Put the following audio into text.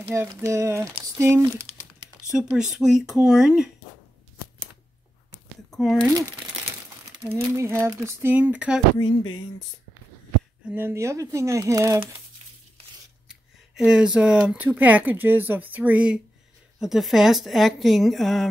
I have the steamed supersweet corn, the corn, and then we have the steamed cut green beans. And then the other thing I have is 2 packages of 3 of the fast-acting